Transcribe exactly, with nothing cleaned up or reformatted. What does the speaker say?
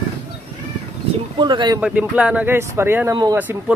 Simple ra kayo magtimpla na guys. Pareha na mo nga simple.